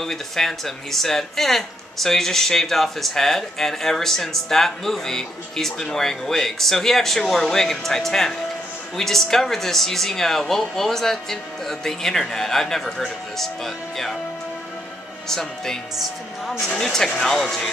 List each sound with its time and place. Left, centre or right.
0.0 s speech: centre
15.2 s speech: centre